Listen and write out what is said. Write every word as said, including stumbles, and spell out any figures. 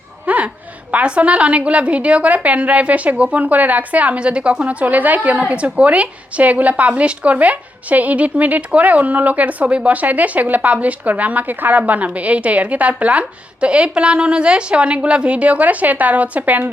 হ্যাঁ, পার্সোনাল অনেকগুলো ভিডিও করে পেন ড্রাইভে সে গোপন করে রাখছে। আমি যদি কখনো চলে যাই, কোনো কিছু করি, সে এগুলো পাবলিশ করবে। সে এডিট মিডিট করে অন্য লোকের ছবি বসাই দিয়ে সেগুলো পাবলিশ করবে, আমাকে খারাপ বানাবে, এইটাই আর কি তার প্ল্যান। তো এই প্ল্যান অনুযায়ী সে অনেকগুলো ভিডিও করে সে তার হচ্ছে পেন।